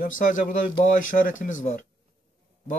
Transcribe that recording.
Sadece burada bir bağ işaretimiz var.